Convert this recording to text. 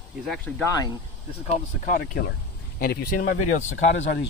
Is actually dying. This is called the cicada killer. And if you've seen in my videos, cicadas are these